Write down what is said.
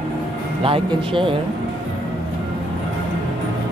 Like and share.